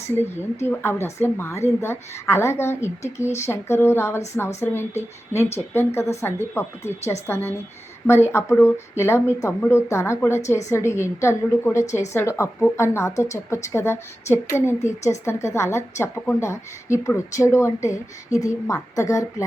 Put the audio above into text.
అసలు ఏంటి ఆవిడ అసలు మారిందా? అలాగా ఇంటికి శంకరు రావాల్సిన అవసరం ఏంటి? నేను చెప్పాను కదా సందీప్ అప్పు తీర్చేస్తానని. మరి అప్పుడు ఇలా మీ తమ్ముడు తన కూడా చేశాడు, ఇంటి అల్లుడు కూడా చేశాడు అప్పు అని నాతో చెప్పొచ్చు కదా, చెప్తే నేను తీర్చేస్తాను కదా. అలా చెప్పకుండా ఇప్పుడు వచ్చాడు అంటే ఇది మా అత్తగారి ప్లాన్.